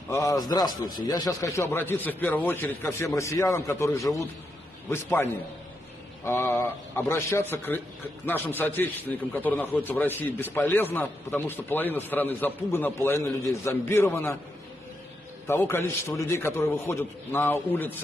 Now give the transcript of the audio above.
Здравствуйте. Я сейчас хочу обратиться в первую очередь ко всем россиянам, которые живут в Испании. Обращаться к нашим соотечественникам, которые находятся в России, бесполезно, потому что половина страны запугана, половина людей зомбирована. Того количества людей, которые выходят на улицы.